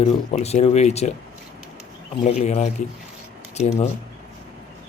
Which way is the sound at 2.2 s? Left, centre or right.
Left.